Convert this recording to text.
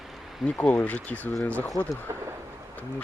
Ніколи в житті сюди не заходив, тому